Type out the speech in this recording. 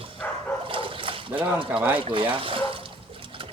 Dalawang kamay, kuya.